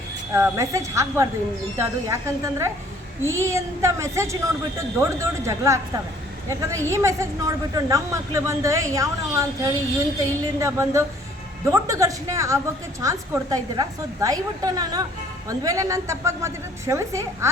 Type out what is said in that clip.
Message ಹಾಕಬಾರ್ದು ಇಂಥದ್ದು. ಯಾಕಂತಂದರೆ ಈ ಇಂಥ ಮೆಸೇಜ್ ನೋಡಿಬಿಟ್ಟು ದೊಡ್ಡ ದೊಡ್ಡ ಜಗಳ ಆಗ್ತವೆ. ಯಾಕಂದರೆ ಈ ಮೆಸೇಜ್ ನೋಡಿಬಿಟ್ಟು ನಮ್ಮ ಮಕ್ಕಳು ಬಂದು "ಏ, ಯಾವನವ" ಅಂಥೇಳಿ ಇಂಥ ಇಲ್ಲಿಂದ ಬಂದು ದೊಡ್ಡ ಘರ್ಷಣೆ ಆಗೋಕ್ಕೆ ಚಾನ್ಸ್ ಕೊಡ್ತಾ ಇದ್ದೀರಾ. ಸೊ ದಯವಿಟ್ಟು ನಾನು ಒಂದು ವೇಳೆ ನಾನು ತಪ್ಪಾಗಿ ಮಾತಾಡಿದ್ರೆ ಕ್ಷಮಿಸಿ.